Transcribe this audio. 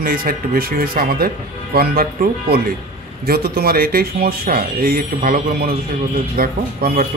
এই সাইডটা বেশি হয়েছে আমাদের, কনভার্ট টু পলি। যেহেতু তোমার এটাই সমস্যা, এই একটু ভালো করে মনোযোগ দেখো, কনভার্ট টু।